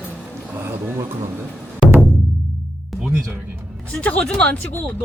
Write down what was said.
아, 너무 얼큰한데? 못 잊어 여기. 진짜 거짓말 안 치고.